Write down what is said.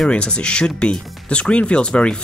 As it should be. The screen feels very